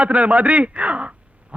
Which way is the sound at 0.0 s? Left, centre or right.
Right.